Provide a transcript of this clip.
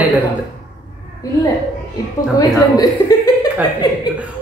இருந்து. இல்ல, இப்போ குவைத்ல இருந்து.